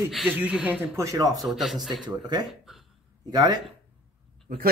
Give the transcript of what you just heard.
Just use your hands and push it off so it doesn't stick to it, okay? You got it?